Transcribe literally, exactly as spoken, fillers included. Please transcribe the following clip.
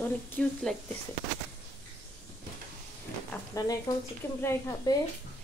অনেক কিউট লাগতেছে। আপনারা এখন চিকেন ফ্রাই খাবে।